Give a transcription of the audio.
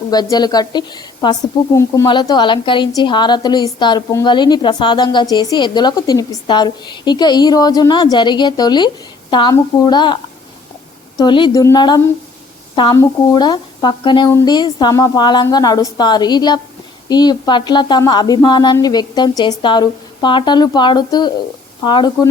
గజ్జెలు కట్టి పసుపు కుంకుమలతో అలంకరించి హారతులు ఇస్తారు. పొంగలిని ప్రసాదంగా చేసి ఎద్దులకు తినిపిస్తారు. ఇక ఈ రోజున జరిగే తొలి దున్నడం తాము కూడా పక్కనే ఉండి సమపాలంగా నడుస్తారు. ఇలా ఈ పట్ల తమ అభిమానాన్ని వ్యక్తం చేస్తారు. పాటలు పాడుతూ పాడుకునే.